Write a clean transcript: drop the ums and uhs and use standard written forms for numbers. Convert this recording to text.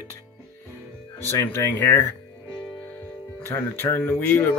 Same thing here. Time to turn the wheel.